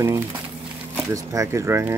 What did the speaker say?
This package right here.